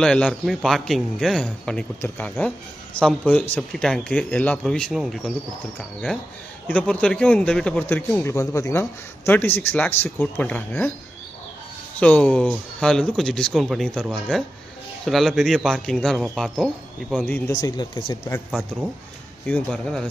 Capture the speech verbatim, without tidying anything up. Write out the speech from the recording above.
எல்லாருக்குமே பார்க்கிங் இங்கே பண்ணி கொடுத்துருக்காங்க. சம்பு, செப்டி டேங்க்கு எல்லா ப்ரொவிஷனும் உங்களுக்கு வந்து கொடுத்துருக்காங்க. இதை பொறுத்த வரைக்கும், இந்த வீட்டை பொறுத்த வரைக்கும் உங்களுக்கு வந்து பார்த்திங்கன்னா thirty six lakhs code பண்ணுறாங்க. ஸோ அதுலேருந்து கொஞ்சம் டிஸ்கவுண்ட் பண்ணி தருவாங்க. ஸோ நல்ல பெரிய பார்க்கிங் தான் நம்ம பார்த்தோம். இப்போ வந்து இந்த சைடில் இருக்க செட் பேக் பார்த்துருவோம். இதுவும் பாருங்கள், நல்ல.